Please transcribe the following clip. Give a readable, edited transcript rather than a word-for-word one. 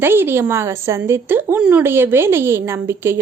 தைரியமாக சந்தித்து உன்னுடைய வேலையை நம்பிக்கையோடு.